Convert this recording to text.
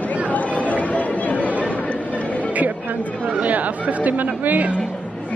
Peter Pan's currently at a 50-minute wait.